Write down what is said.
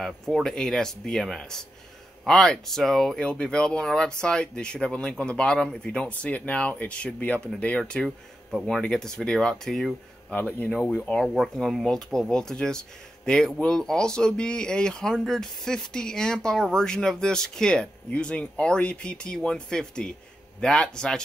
4 to 8S BMS. All right, so it'll be available on our website. They should have a link on the bottom. If you don't see it now, it should be up in a day or two. But wanted to get this video out to you, let you know we are working on multiple voltages. There will also be a 150 amp hour version of this kit using REPT 150. That's actually